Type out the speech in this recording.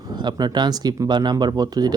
আপনার ট্রান্সক্রিপ্ট বা নাম্বারপত্র যেটা।